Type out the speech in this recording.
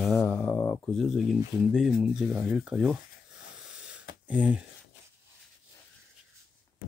구조적인 분배의 문제가 아닐까요? 예.